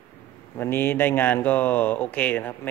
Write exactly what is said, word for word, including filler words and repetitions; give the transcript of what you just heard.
วันนี้ได้งานก็โอเคนะครับ